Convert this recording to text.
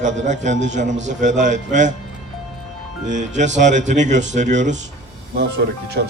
Adına kendi canımızı feda etme cesaretini gösteriyoruz. Bundan sonraki çalışma.